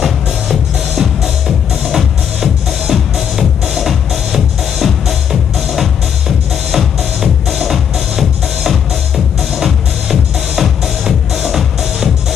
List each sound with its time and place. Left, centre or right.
0.0 s music: centre